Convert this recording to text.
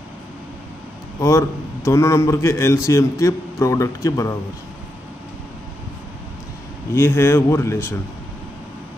और दोनों नंबर के एलसीएम के प्रोडक्ट के बराबर। ये है वो रिलेशन।